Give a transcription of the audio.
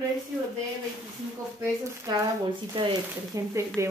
Precio de 25 pesos cada bolsita de detergente de